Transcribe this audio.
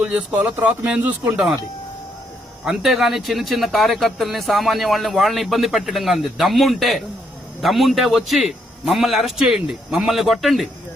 చేసుకోవాలో తర్వాత మేము చూసుకుంటాం అది. అంతేగాని చిన్న చిన్న కార్యకర్తల్ని, సామాన్య వాళ్ళని ఇబ్బంది పెట్టడం కాదు. దమ్ముంటే వచ్చి మమ్మల్ని అరెస్ట్ చేయండి, మమ్మల్ని కొట్టండి.